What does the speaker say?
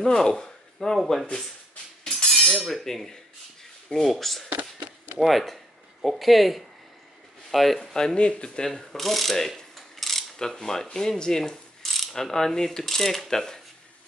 Now when this everything looks quite okay, I need to then rotate that my engine, and I need to check that.